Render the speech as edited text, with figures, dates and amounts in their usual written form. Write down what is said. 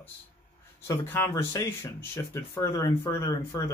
So the conversation shifted further and further and further.